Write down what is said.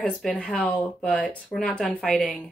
Has been hell, but we're not done fighting.